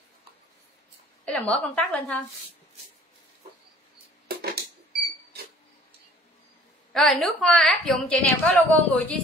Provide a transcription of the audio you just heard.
Đây là mở công tắc lên thôi. Rồi nước hoa áp dụng chị nào có logo người chia.